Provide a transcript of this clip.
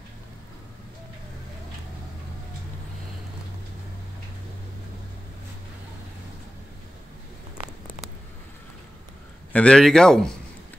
And there you go.